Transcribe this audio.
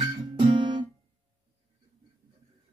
(no speech)